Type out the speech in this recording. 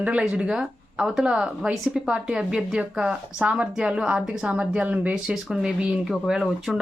జనరలైజ్డ్గా అవతల YCP party అభ్యర్థి యొక్క సామర్థ్యాలు, ఆర్థిక సామర్థ్యాలను బేస్ చేసుకుని మేబీ ఈయనకి ఒకవేళ వచ్చి.